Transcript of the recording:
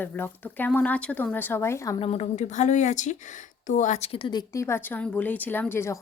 Blog. তো কেমন আছো তোমরা সবাই? আমরা মোটামুটি ভালোই আছি। তো আজকে তো দেখতেই পাচ্ছ, আমি বলেইছিলাম যে যখন